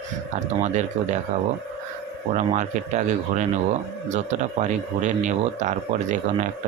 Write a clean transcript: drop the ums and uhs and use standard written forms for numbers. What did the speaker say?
আর তোমাদেরকেও দেখাবো। পুরো মার্কেটটা আগে ঘুরে নেব, যতটা পারি ঘুরে নেব, তারপর যে কোনো একটা।